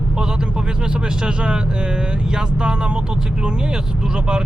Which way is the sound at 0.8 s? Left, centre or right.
Right.